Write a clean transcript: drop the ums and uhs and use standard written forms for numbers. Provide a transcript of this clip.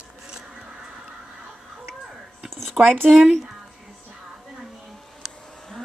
Subscribe to him.